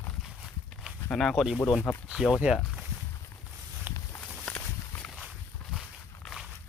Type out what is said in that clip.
อนาคตอีกบ่โดนครับเขียวแท้